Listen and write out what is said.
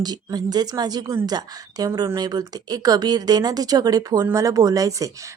म्हणजेच माझी गुंजा. तेव्हा मृण्मयी बोलते, ए कबीर, दे ना तिच्याकडे फोन, मला बोलायचं आहे.